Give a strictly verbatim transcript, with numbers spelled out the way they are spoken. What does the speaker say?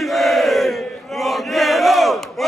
Rock yellow.